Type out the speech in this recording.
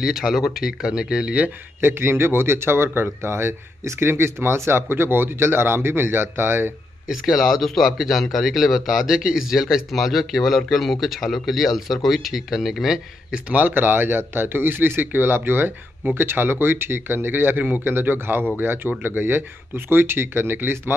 लिए छालों को ठीक करने के लिए यह क्रीम जो बहुत ही अच्छा वर्क करता है। इस क्रीम के इस्तेमाल से आपको जो बहुत ही जल्द आराम भी मिल जाता है। इसके अलावा दोस्तों आपकी जानकारी के लिए बता दें कि इस जेल का इस्तेमाल जो है केवल और केवल मुंह के छालों के लिए अल्सर को ही ठीक करने में इस्तेमाल कराया जाता है। तो इसलिए इसे केवल आप जो है मुंह के छालों को ही ठीक करने के लिए या फिर मुंह के अंदर जो घाव हो गया, चोट लग गई है, तो उसको ही ठीक करने के लिए इस्तेमाल।